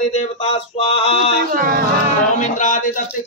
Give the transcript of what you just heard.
देवता स्वाहा। ओम इंद्रादि।